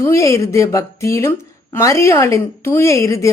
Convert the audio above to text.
தூய இருதய பக்தியிலும் மரியாளின் தூய இருதய